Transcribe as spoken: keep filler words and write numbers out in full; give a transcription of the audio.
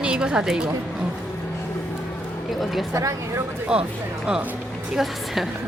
아니, 이거 사자, 이거. 어. 이거 어디 갔어? 사랑해 여러분들. 어, 어. 이거 샀어요.